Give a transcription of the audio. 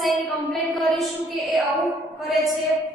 એની complain કરીશું કે એ આવું કરે છે.